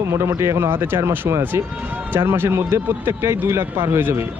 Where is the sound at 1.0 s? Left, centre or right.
Right.